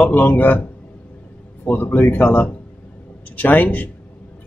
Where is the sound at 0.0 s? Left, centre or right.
Left.